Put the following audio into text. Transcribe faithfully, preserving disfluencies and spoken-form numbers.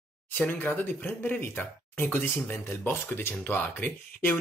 siano in grado di prendere vita. E così si inventa il bosco dei cento acri e un